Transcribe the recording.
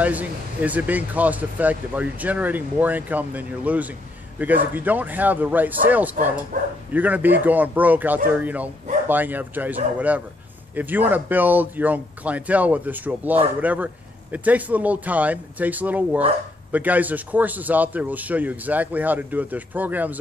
Is it being cost effective? Are you generating more income than you're losing? Because if you don't have the right sales funnel, you're going to be going broke out there, buying advertising or whatever. If you want to build your own clientele, whether it's through a blog or whatever, it takes a little time, it takes a little work. But guys, there's courses out there that will show you exactly how to do it. There's programs.